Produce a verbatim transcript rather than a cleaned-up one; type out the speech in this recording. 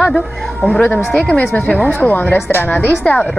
Gadu. Un, protams, tiekamies mēs pie mums Kulonu restorānā Dīstēla.